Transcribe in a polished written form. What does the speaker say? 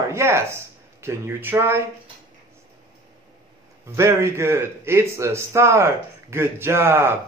Yes. Can you try? Very good. It's a star. Good job.